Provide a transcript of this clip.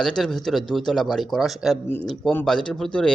বাজেটের ভিতরে দুইতলা বাড়ি করা, কম বাজেটের ভিতরে।